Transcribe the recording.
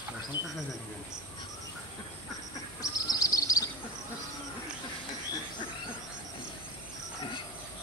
(no speech)